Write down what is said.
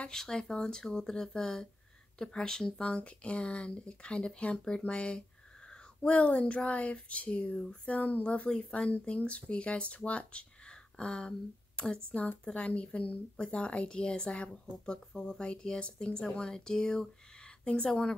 Actually, I fell into a little bit of a depression funk, and it kind of hampered my will and drive to film lovely, fun things for you guys to watch. It's not that I'm even without ideas. I have a whole book full of ideas, things I want to do, things I want to